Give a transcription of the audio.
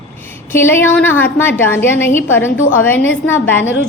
ખેલૈયાઓના હાથમાં દાંડિયા નહીં, પરંતુ અવેરનેસના બેનરો.